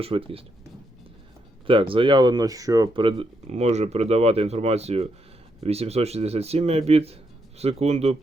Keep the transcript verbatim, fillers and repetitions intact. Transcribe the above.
Швидкість. Так, заявлено, що перед... може передавати інформацію вісімсот шістдесят сім мегабіт в секунду.